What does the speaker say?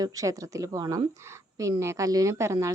ക്ഷേത്രത്തിൽ പോകണം. പിന്നെ കല്ലുവിന് പിറന്നാൾ.